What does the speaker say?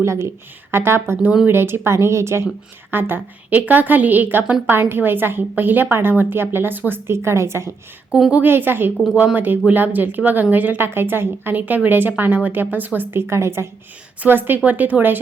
लागली. आता आपण दोन विड्याची पाने घ्यायची आहे. आता एका खाली एक आपण पान ठेवायचं आहे. पहिल्या पानावरती आपल्याला स्वस्तिक काढायचं आहे. कुंकू घ्यायचं आहे. कुंकवामध्ये गुलाबजल किंवा गंगाजल टाकायचं आहे आणि त्या विड्याच्या पानावरती आपण स्वस्तिक काढायचं आहे. स्वस्तिकवरती थोड्याशा.